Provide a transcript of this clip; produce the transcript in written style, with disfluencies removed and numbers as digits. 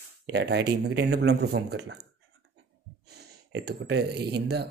එයාට ආයෙ ටීම් එකට එන්න පුළුවන් පර්ෆෝම් කරලා. එතකොට ඒ හින්දා.